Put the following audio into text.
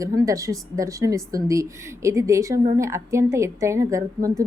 విగ్రహం దర్శనమిస్తుంది. ఇది దేశంలోనే అత్యంత ఎత్తైన గరుత్మంతుని.